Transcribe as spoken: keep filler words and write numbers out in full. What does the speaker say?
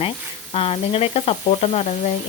നിങ്ങളുടെയൊക്കെ സപ്പോർട്ടെന്ന് പറയുന്നത്.